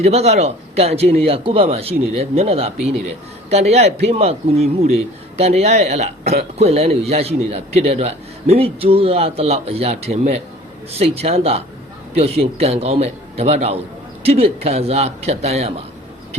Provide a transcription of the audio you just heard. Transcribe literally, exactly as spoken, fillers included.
ဒီတစ်ပတ်ကတော့ကံအခြေအနေကကိုယ့်ဘက်မှာရှိနေတယ်မျက်နှာသာပေးနေတယ်ကံတရားရဲ့ဖေးမကူညီမှုတွေကံတရားရဲ့ဟလာအခွင့်အလမ်းတွေကိုရရှိနေတာဖြစ်တဲ့အတွက်မိမိကြိုးစားသလောက်အရာထင်မဲ့စိတ်ချမ်းသာပျော်ရွှင်ကံကောင်းမဲ့တပတ်တာကိုထိတွေ့ခံစားဖြတ်သန်းရမှာ။